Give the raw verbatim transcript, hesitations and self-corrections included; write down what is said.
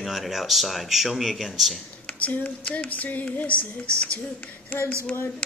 On it outside. Show me again, Sam. Two times three is six. Two times one.